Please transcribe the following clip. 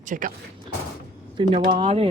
വെച്ചേക്കാം. പിന്നെ വാഴ.